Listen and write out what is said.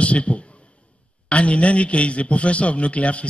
People. And in any case, the professor of nuclear physics.